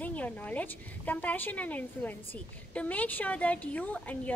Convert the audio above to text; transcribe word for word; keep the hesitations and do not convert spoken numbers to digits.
Your knowledge, compassion and influence to make sure that you and your